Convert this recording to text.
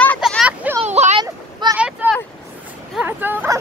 Not the actual one, but it's a.